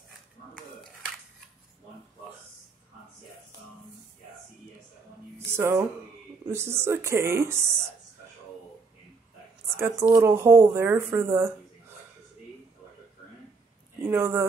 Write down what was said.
So, this is the case. It's got the little hole there for the, you know, the